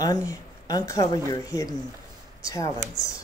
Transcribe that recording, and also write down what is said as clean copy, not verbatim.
Uncover your hidden talents.